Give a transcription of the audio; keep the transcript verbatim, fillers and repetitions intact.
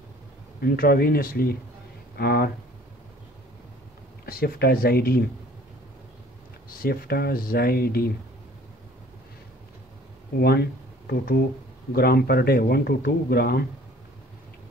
Intravenously or ceftazidime, ceftazidime one to two gram per day, one to two gram.